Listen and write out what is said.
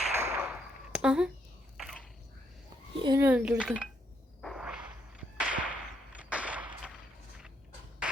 Aha. Yeni öldürdü.